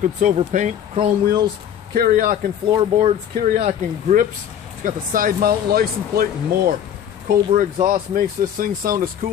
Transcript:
Liquid silver paint, chrome wheels, Kuryakyn floorboards, Kuryakyn grips. It's got the side mount license plate and more. Cobra exhaust makes this thing sound as cool.